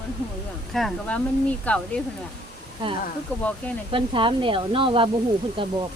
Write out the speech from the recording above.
มันหูเรื่อง ค่ะ ก็ว่ามันมีเก่าเด้เพิ่นว่า ค่ะ เพิ่นก็บอกแค่นั้น เพิ่นถามแล้วเนาะว่าบ่ฮู้เพิ่นก็บอก